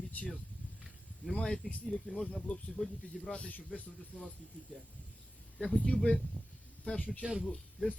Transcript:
Вітчизну. Немає тих слів, які можна було б сьогодні підібрати, щоб висловити слова співчуття. Я хотів би в першу чергу висловити.